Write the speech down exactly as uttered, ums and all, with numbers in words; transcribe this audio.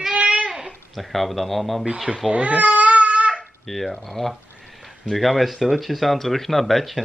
Dat gaan we dan allemaal een beetje volgen. Ja. Nu gaan wij stilletjes aan terug naar bedje.